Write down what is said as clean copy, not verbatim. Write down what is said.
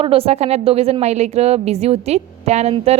डोसा खाण्यात दोघेजण माईलेकरं बिझी होती. त्यानंतर.